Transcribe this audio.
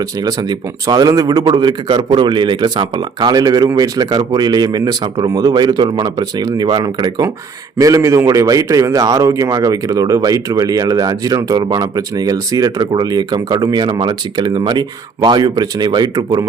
பிரச்சனைகளை சந்திப்போம். ஸோ அதிலிருந்து விடுபடுவதற்கு கற்பூரவள்ளி இலைகளை சாப்பிடலாம். காலையில் வெறும் வயிற்றில் கற்பூர இலையை மென்று சாப்பிட்டு வரும்போது வயிறு தொடர்பான பிரச்சனைகள் நிவாரணம் கிடைக்கும். மேலும் இது உங்களுடைய வயிற்றை வந்து ஆரோக்கியமாக வைக்கிறதோடு வயிற்று வலி அல்லது அஜீரணம் தொடர்பான பிரச்சனைகள், சீரற்ற குடல் இயக்கம், கடுமையான மலச்சிக்கல், இந்த மாதிரி வாயு பிரச்சனை, வயிற்று பொறுமல்.